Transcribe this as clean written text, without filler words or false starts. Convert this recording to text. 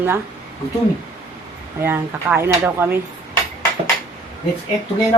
Na. Gutom. Ayan, kakain na daw kami. Let's eat together.